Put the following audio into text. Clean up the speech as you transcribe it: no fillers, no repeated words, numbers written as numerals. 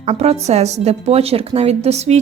А процес, де почерк навіть досвідченого.